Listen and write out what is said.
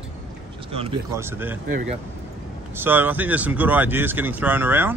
Just going a bit closer there. There we go. So I think there's some good ideas getting thrown around.